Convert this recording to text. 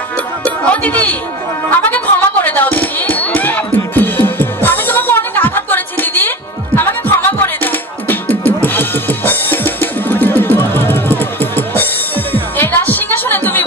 ও দিদি, আমাকে ক্ষমা করে দাও দিদি, আমি তোমাকে অনেক আঘাত করেছি দিদি, আমাকে ক্ষমা করে দাও। এই রাজ সিংহাসনে তুমি।